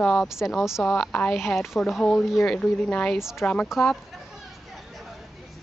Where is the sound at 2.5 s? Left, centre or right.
Centre.